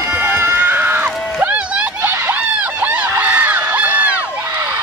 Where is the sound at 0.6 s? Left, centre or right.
Right.